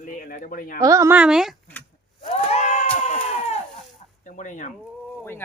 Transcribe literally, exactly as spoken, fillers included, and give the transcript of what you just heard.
เละแล้วจะบ่ได้ยำ เออเอามาไหม จังบ่ได้ยำ